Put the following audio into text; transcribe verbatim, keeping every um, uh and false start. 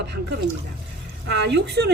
반 컵입니다. 아, 육수는.